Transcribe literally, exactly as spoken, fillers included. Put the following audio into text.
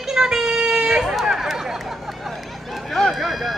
野です。